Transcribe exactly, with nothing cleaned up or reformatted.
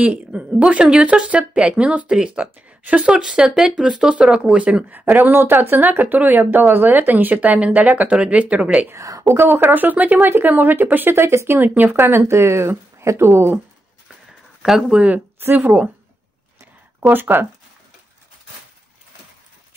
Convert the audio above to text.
В общем, девятьсот шестьдесят пять минус триста. шестьсот шестьдесят пять плюс сто сорок восемь равно та цена, которую я отдала за это, не считая миндаля, который двести рублей. У кого хорошо с математикой, можете посчитать и скинуть мне в комменты эту, как бы, цифру. Кошка.